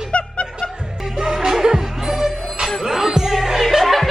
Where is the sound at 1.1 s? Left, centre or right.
Centre.